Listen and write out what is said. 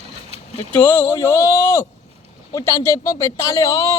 Tsuag, ua yuav, ua cas ntses poob pem tas li os.